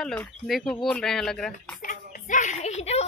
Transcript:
चलो देखो बोल रहे हैं लग रहा।